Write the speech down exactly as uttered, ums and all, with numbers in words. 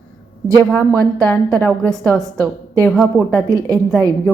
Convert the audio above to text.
जेव्हा मन ताणतणावग्रस्त असतं तेव्हा पोटातील एन्झाईम.